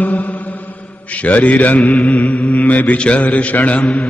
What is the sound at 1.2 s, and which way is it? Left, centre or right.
Mantra, left.